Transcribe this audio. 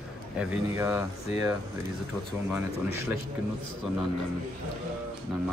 Eher weniger sehe. Die Situationen waren jetzt auch nicht schlecht genutzt, sondern dann